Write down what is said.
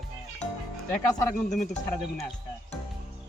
টাকা ছাড়া কিন্তু তুমি তো ছাড়া দেবো না আজকে।